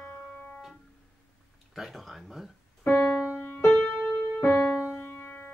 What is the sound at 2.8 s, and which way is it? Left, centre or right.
Keyboard, left.